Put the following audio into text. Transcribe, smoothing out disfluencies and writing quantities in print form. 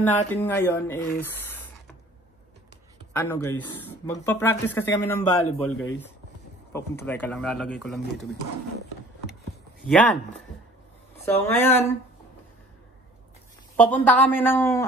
Natin ngayon is ano guys, magpa-practice kasi kami ng volleyball guys. Papunta tayo ka lang, lalagay ko lang dito guys. Yan! So ngayon, papunta kami ng